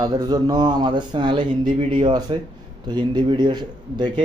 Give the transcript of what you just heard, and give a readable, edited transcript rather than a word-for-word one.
তাদের জন্য আমাদের চ্যানেলে হিন্দি ভিডিও আছে, তো হিন্দি ভিডিও দেখে।